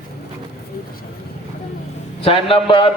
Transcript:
4 নম্বর।